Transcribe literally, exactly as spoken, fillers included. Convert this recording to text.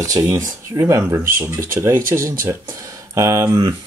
thirteenth, Remembrance Sunday today, it is, isn't it? Um,